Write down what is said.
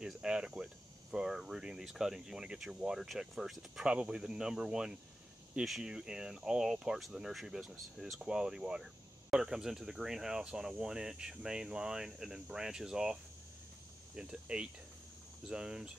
is adequate for rooting these cuttings. You want to get your water checked first. It's probably the number one issue in all parts of the nursery business is quality water. Water comes into the greenhouse on a 1-inch main line and then branches off into 8 zones.